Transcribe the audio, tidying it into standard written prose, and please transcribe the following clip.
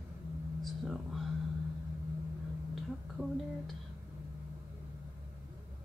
So top coat it.